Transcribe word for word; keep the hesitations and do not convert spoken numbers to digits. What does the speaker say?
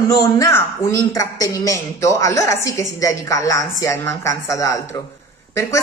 Non ha un intrattenimento, allora sì che si dedica all'ansia in mancanza d'altro. Per questo.